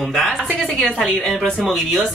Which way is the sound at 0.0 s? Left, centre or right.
Centre.